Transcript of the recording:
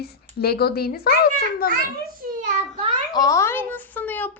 Lego deniz altında mı? Aynısı yap. Aynısını yap.